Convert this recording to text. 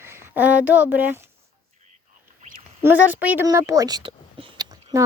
Добре. Ми зараз поїдемо на почту.